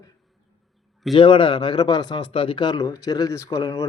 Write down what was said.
విజయవాడ నగరపాలక సంస్థ అధికారులు చర్యలు తీసుకోవాలని కూడా.